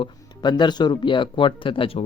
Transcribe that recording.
1500 રૂપિયા ખોટ થતા જોવા.